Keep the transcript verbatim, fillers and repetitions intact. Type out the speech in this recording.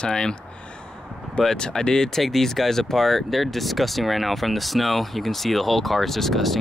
Time. But I did take these guys apart. They're disgusting right now from the snow. You can see the whole car is disgusting.